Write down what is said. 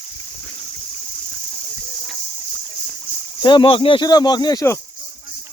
এ mug নিয়ে এসো রে, মগ নিয়ে এসো।